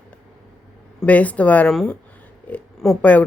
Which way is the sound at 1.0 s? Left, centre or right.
Centre.